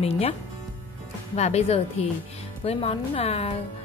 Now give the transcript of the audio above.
Mình nhé. Và bây giờ thì với món.